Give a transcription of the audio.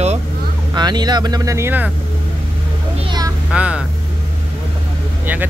Ha, ni lah benda-benda ni lah. Ni lah. Ha. Yang kata.